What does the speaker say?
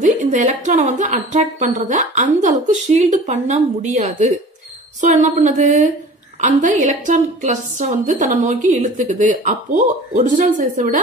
இந்த எலக்ட்ரானை வந்து அட்ராக்ட் பண்றத அந்த அளவுக்கு ஷீல்டு பண்ண முடியாது. ஸோ என்ன பண்ணுது? அந்த எலக்ட்ரான் கிளஸ்டரை வந்து தன்னை நோக்கி இழுத்துக்குது. அப்போ ஒரிஜினல் சைஸை விட